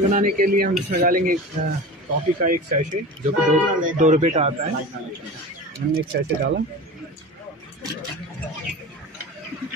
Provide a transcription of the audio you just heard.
बनाने के लिए हम इसमें डालेंगे कॉफ़ी का एक सैशे, जो कि 2 रुपये का आता है। हमने एक सैशे डाला।